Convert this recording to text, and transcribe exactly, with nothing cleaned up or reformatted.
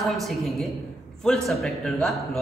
हम सीखेंगे full subtractor का।